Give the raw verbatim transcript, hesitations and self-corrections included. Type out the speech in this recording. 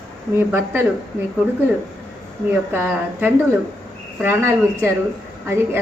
మీ భర్తలు, మీ కొడుకులు, మీ యొక్క తండ్రులు ప్రాణాలు విడిచారు. అది.